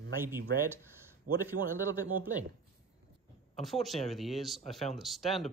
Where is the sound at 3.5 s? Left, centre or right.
Centre.